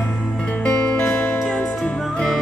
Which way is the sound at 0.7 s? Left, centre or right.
Left.